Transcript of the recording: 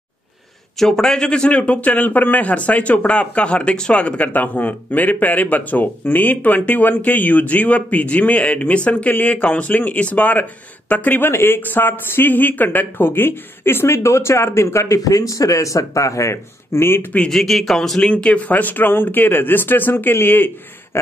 Chopra education YouTube channel पर मैं हरसहाय चोपड़ा आपका हार्दिक स्वागत करता हूं। मेरे प्यारे बच्चों, नीट 21 के यूजी व पीजी में एडमिशन के लिए काउंसलिंग इस बार तकरीबन एक साथ सी ही कंडक्ट होगी। इसमें 2-4 दिन का डिफरेंस रह सकता है। नीट पीजी की काउंसलिंग के फर्स्ट राउंड के रजिस्ट्रेशन के लिए